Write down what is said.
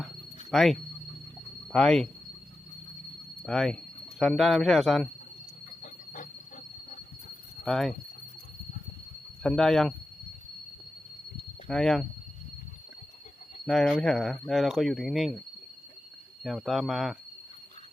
ไป ไป ไปซันได้แล้วไม่ใช่เหรอซัน ไป ซันได้ยัง ได้ยัง ได้แล้วไม่ใช่เหรอได้แล้วก็อยู่นิ่งๆอย่าตามมา